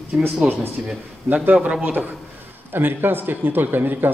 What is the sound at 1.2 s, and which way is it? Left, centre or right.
A man's voice, right.